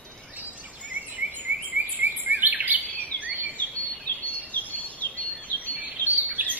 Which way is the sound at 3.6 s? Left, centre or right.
Left.